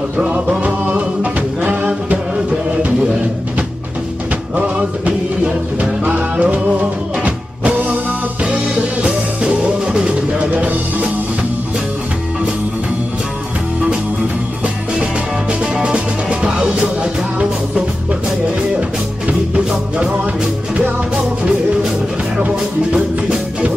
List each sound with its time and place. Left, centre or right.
0.2 s music: right
4.6 s music: right
8.5 s music: right
15.6 s music: centre
19.2 s music: right
22.9 s music: centre